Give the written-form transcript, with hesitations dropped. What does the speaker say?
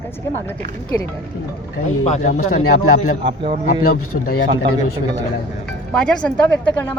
सगळ्या मागण्या तिथून केलेल्या आहेत. काही ग्रामस्थांनी आपल्या आपल्या आपल्यावर सुद्धा या ठिकाणी रोष व्यक्त केला. माझ्यावर संताप व्यक्त करण्या.